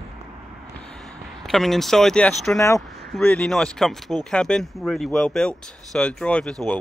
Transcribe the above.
Coming inside the Astra now, really nice comfortable cabin, really well built. So drivers, well,